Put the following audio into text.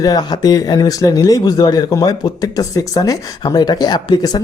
হাতে Animax cleaner নিলেই বুঝতে পারি এরকমভাবে প্রত্যেকটা সেকশানে আমরা এটাকে অ্যাপ্লিকেশান।